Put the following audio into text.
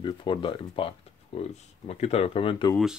Before the impact, because makita recommend to use.